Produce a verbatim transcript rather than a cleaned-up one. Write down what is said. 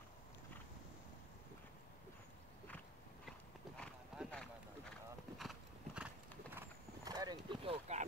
Na, na, na, na, na, na. Gyerünk, Tutyókám!